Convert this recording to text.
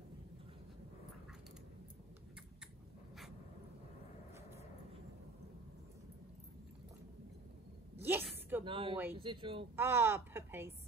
Yes, good boy. Residual. Ah, oh, puppies.